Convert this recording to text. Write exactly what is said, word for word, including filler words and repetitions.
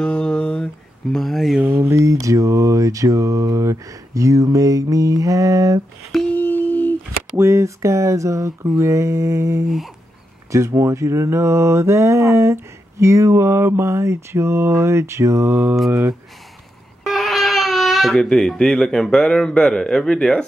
Joy, my only joy, joy. You make me happy when skies are gray. Just want you to know that you are my joy, joy. Look at D. D looking better and better every day. I